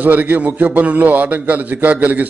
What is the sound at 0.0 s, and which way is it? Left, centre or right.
A man's voice, right.